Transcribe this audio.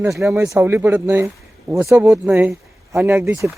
नसल्यामुळे सावली पडत नाही, वसब होत नाही आणि अगदी.